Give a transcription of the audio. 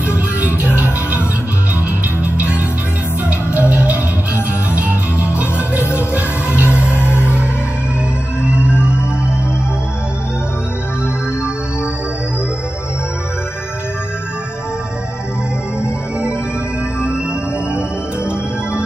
(no speech)